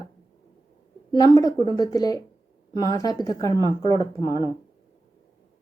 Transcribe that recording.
നമ്മുടെ കുടുംബത്തിലെ മാതാപിതാക്കൾ മക്കളോടൊപ്പമാണോ?